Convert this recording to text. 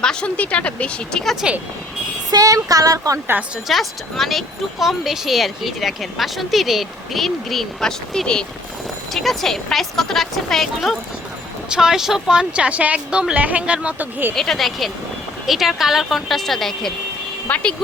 বাসন্তীটা বেশি, ঠিক আছে? Same colour contrast, just মানে একটু কম বেশি আর কি। এই যে দেখেন, বাসন্তী red, green green, বাসন্তী রেড, ঠিক আছে? প্রাইস কত রাখছেন ভাই এগুলো? 650, একদম লেহেঙ্গার মতো ঘের। এটা দেখেন, এটার কালার কন্ট্রাস্টটা দেখেন, বাটিক।